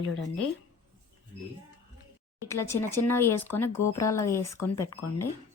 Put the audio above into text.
చూడండి, ఇట్లా చిన్న చిన్నగా వేసుకొని గోపురాలు వేసుకొని పెట్టుకోండి.